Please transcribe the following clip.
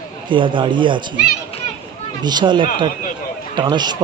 দাঁড়িয়ে আছি। বিশাল একটা।